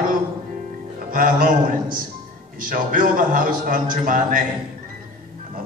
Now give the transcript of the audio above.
Of thy loins he shall build a house unto my name. And the